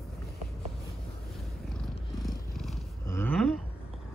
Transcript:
うん？